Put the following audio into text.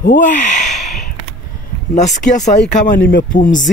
Nasikia sahi kama nimepumzika.